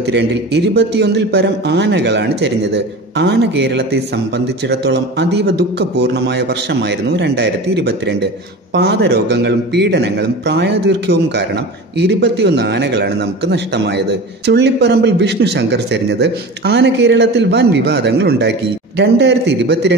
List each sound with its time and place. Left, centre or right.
0.0 s a man's voice: right